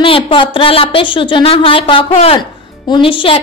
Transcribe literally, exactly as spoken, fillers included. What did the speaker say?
পত্রালাপের সূচনা হয় কখন? উনিশশো।